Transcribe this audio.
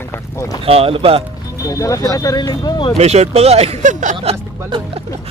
Karton. Ah, ano pa? Dala sila sariling kumot. May shirt pa nga eh. Mga plastic balloon.